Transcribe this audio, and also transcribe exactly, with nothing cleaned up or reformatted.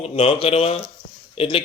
ન કરવા એટલે.